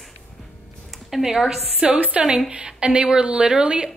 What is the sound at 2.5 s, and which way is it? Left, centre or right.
Speech, right.